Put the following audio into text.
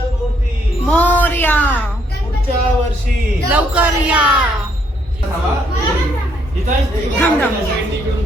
मूर्ती. मोरया. पुढच्या वर्षी. लवकर या. थांब थांब.